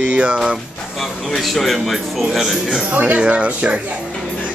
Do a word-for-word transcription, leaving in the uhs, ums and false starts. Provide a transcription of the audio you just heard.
The, um, Uh, let me show you my full head of hair. Oh, yeah, okay.